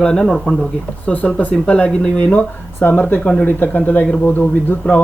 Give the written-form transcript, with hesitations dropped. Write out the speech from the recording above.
ನೋಡ್ಕೊಂಡು ಹೋಗಿ. ಸೊ ಸ್ವಲ್ಪ ಸಿಂಪಲ್ ಆಗಿ ನೀವೇನು ಸಾಮರ್ಥ್ಯ ಕಂಡುಹಿಡಿತಕ್ಕಂಥದ್ದಾಗಿರ್ಬೋದು, ವಿದ್ಯುತ್ ಪ್ರವಾಹ.